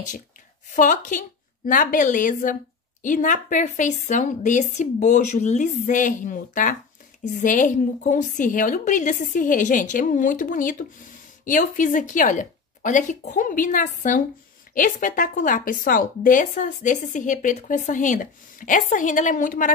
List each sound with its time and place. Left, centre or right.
0.7 s a woman's voice: left